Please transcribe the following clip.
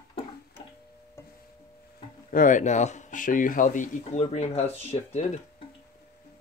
Alright, now, show you how the equilibrium has shifted.